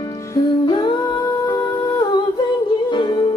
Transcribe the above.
Loving you.